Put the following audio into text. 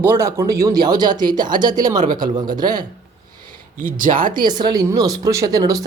Board ಹಾಕೊಂಡು ಇವಂದು ಯಾವ ಜಾತಿ ಐತೆ ಆ ಜಾತಿಲೇ ಮಾರಬೇಕಲ್ವ? ಹಂಗಾದ್ರೆ ಈ ಜಾತಿ ಹೆಸರಲ್ಲಿ ಇನ್ನೂ ಅಸ್ಪೃಶ್ಯತೆ ನಡೆಸ್ತಾ.